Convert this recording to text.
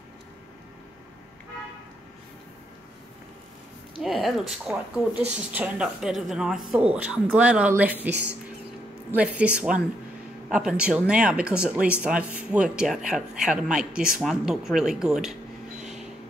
Yeah, that looks quite good. This has turned up better than I thought. I'm glad I left this one up until now, because at least I've worked out how to make this one look really good.